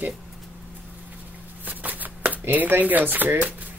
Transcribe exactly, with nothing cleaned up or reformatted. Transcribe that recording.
Anything else, Spirit?